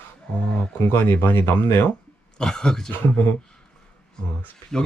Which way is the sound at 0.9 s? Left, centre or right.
Left.